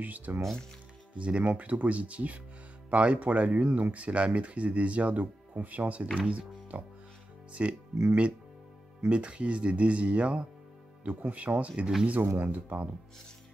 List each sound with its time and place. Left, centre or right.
0.0 s speech: right
1.1 s speech: right
12.4 s speech: right